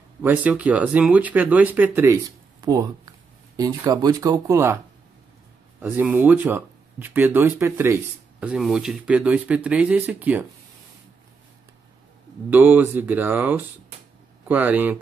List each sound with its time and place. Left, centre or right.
0.2 s speech: centre
5.8 s speech: centre
12.4 s speech: centre